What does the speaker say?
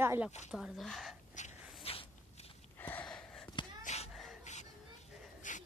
Ayağıyla kurtardı.